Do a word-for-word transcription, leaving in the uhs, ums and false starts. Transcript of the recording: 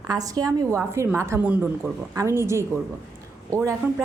আজকে আমি ওয়াফির মাথা মুন্ডন করব, আমি নিজেই করব। ওর এখন প্রায়।